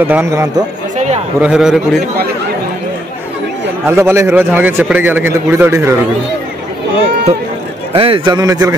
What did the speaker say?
ᱫᱟᱬᱟᱱ ᱠᱟᱱᱟ ᱱᱤᱛᱚᱜ ᱯᱩᱨᱟᱹ ᱦᱤᱨᱳ ᱦᱤᱨᱳ ᱠᱩᱲᱤ᱾ ᱟᱞᱮ ᱫᱚ ᱵᱟᱞᱮ ᱦᱤᱨᱳ, ᱡᱟᱦᱟᱸ ᱞᱮᱠᱟ ᱪᱮᱯᱲᱮ ᱜᱮᱭᱟᱞᱮ, ᱠᱤᱱᱛᱩ ᱠᱩᱲᱤ ᱫᱚ ᱟᱹᱰᱤ ᱦᱤᱨᱳ ᱦᱤᱨᱳ ᱠᱩᱲᱤ᱾ ᱛᱚ ᱮᱭ ᱪᱟᱸᱫᱩ ᱪᱮᱫ ᱞᱮᱠᱟ?